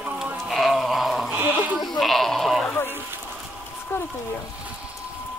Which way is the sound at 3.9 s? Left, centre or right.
Left.